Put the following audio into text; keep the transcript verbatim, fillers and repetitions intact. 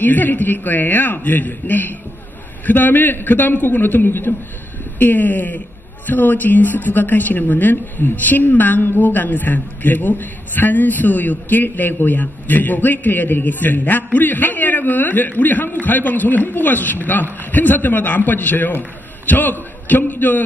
인사를 드릴 거예요. 예, 예. 네. 그 다음에, 그 다음 곡은 어떤 곡이죠? 예, 서진수 국악하시는 분은 음. 신망고강산 그리고 산수육길 내 고향 두 예, 예. 곡을 들려드리겠습니다. 예. 우리 네, 한국, 여러분. 예, 우리 한국 가요방송의 홍보 가수십니다. 행사 때마다 안 빠지셔요. 저 경, 저.